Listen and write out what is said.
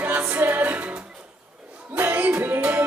I said, maybe.